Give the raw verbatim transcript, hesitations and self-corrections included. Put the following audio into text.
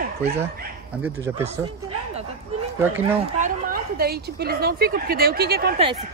Pois é. Ai, meu Deus, já pensou? Não tem nada, tá tudo limpo. Pior que não. Limparam o mato, daí, tipo, eles não ficam, porque daí o que que acontece?